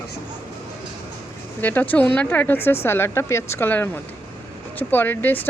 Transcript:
যেটা হচ্ছে ওড়নাটা, এটা হচ্ছে সালোয়ারটা পেঁয়াজ কালারের মধ্যে। হচ্ছে পরের ড্রেসটা।